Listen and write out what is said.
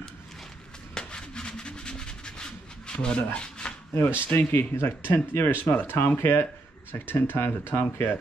But it was stinky. It's like 10, you ever smell a tomcat? It's like 10 times a tomcat.